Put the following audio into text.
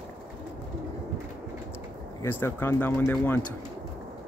I guess they'll come down when they want to.